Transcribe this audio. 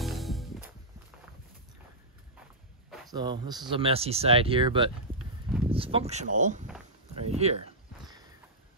So this is a messy side here, but it's functional right here.